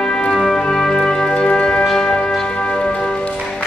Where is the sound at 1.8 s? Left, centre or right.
Centre.